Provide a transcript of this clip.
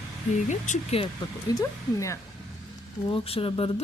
ಹೀಗೆ ಚುಕ್ಕಿ ಹಾಕಬೇಕು. ಇದು ನ್ಯಾ. ಓ ಅಕ್ಷರ ಬರೆದು.